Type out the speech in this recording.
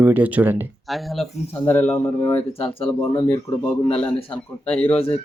Video చూడండి. Hi hello friends, అందరు ఎలా ఉన్నారు? మేమైతే చాలా చాలా బాగున్నాం. మీరు కూడా బాగుండాలి అనేసి అనుకుంటున్నా. ఈ రోజు.